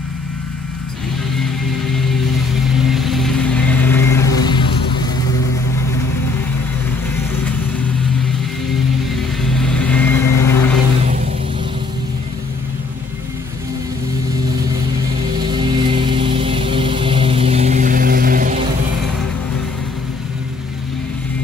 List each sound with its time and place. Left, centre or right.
1.3 s music: centre
2.9 s vehicle: centre
9.4 s vehicle: centre
15.5 s music: centre